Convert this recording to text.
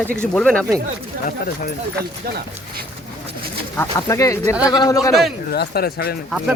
কিছু বলবেন আপনি? আপনাকে গ্রেপ্তার করা হলো কেন? রাস্তাটা ছাড়েন। আপনার।